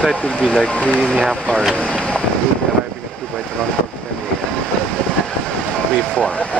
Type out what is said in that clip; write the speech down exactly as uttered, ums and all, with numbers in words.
Flight will be like three and a half hours. We'll be arriving at Dubai at around ten A M. Three, four.